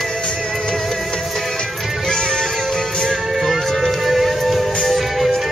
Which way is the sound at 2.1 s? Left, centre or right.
Left.